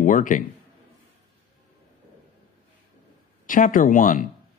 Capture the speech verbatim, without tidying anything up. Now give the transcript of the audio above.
Working. Chapter one.